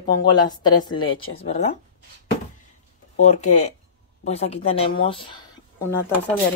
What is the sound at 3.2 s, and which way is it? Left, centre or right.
Speech, centre.